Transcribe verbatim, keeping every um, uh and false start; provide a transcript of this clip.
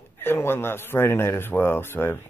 And one last Friday night as well. So I've